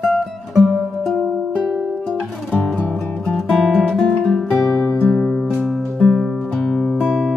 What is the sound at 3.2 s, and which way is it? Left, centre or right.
Music, centre.